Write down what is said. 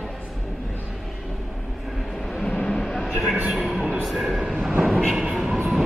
Direction Pont-de-Sèvres. Prochain train.